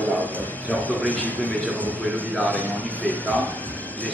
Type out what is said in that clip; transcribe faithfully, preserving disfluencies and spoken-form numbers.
Il nostro principio invece è proprio quello di dare in ogni fetta le